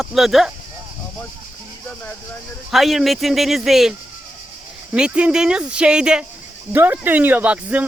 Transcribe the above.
Atladı. Ama şu kıyıda merdivenlere Hayır, Metin Deniz değil. Metin Deniz şeyde dört dönüyor bak.